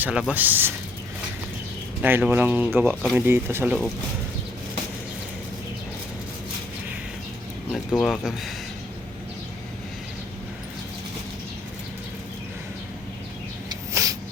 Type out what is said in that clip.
Sa labas. Dahil walang gawa kami dito sa loob. Naggawa kami.